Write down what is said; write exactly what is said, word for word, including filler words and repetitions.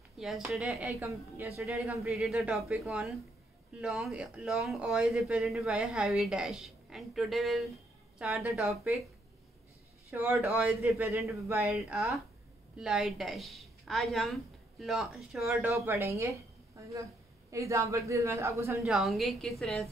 Yesterday I com- yesterday I completed the topic on long long O is represented by a heavy dash, and today we'll start the topic short O is represented by a light dash. आज हम short ओ पढ़ेंगे, example के मैं आपको समझाऊंगी किस तरह से।